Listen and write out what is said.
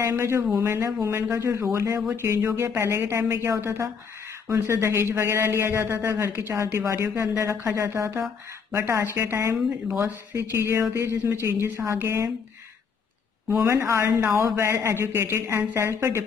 Time में जो women है, वुमेन का जो रोल है वो चेंज हो गया। पहले के टाइम में क्या होता था, उनसे दहेज वगैरह लिया जाता था, घर की चार दीवारियों के अंदर रखा जाता था। बट आज के टाइम बहुत सी चीजें होती है जिसमें चेंजेस आ गए हैं। Women are now well educated and self।